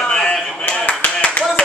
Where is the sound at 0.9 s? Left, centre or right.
Left.